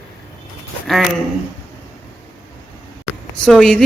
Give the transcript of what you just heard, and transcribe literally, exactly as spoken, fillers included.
And so ఇది.